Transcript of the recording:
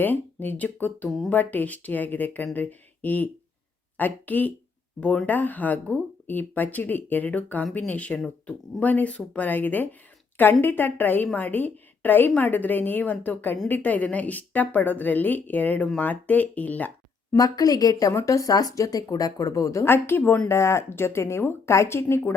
ನಿಜಕ್ಕೂ ತುಂಬ ಟೇಸ್ಟಿಯಾಗಿದೆ ಕಣ್ರಿ. ಈ ಅಕ್ಕಿ ಬೋಂಡ ಹಾಗೂ ಈ ಪಚಡಿ ಎರಡು ಕಾಂಬಿನೇಷನ್ನು ತುಂಬಾ ಸೂಪರಾಗಿದೆ. ಖಂಡಿತ ಟ್ರೈ ಮಾಡಿ. ಟ್ರೈ ಮಾಡಿದ್ರೆ ನೀವಂತೂ ಖಂಡಿತ ಇದನ್ನು ಇಷ್ಟಪಡೋದ್ರಲ್ಲಿ ಎರಡು ಮಾತೇ ಇಲ್ಲ. ಮಕ್ಕಳಿಗೆ ಟೊಮೆಟೊ ಸಾಸ್ ಜೊತೆ ಕೂಡ ಕೊಡ್ಬೋದು. ಅಕ್ಕಿ ಬೋಂಡ ಜೊತೆ ನೀವು ಕಾಯಿ ಚಟ್ನಿ ಕೂಡ.